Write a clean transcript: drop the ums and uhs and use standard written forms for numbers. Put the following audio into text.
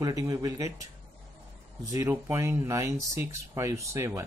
Calculating, we will get 0.9657.